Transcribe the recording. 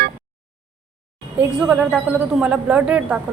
एक जो कलर दाखवला तो तुम्हाला ब्लड रेड दाखवला.